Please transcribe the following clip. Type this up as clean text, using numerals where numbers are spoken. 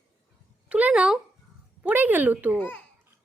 তুলে নাও, পড়ে গেল তো।